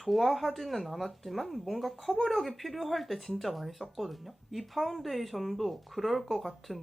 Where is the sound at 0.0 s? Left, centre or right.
Centre.